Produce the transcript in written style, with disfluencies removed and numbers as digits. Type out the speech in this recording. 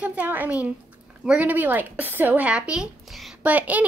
Comes out, I mean, we're gonna be like so happy. But